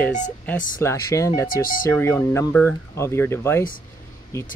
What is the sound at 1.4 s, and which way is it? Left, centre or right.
Speech, left.